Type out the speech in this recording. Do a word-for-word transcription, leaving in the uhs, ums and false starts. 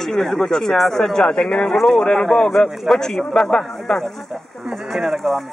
Su cucina assaggiate, tengono un colore, un poco. Cocci, basta, basta.